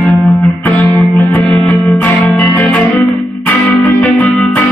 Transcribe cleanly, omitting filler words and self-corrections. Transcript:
(no speech)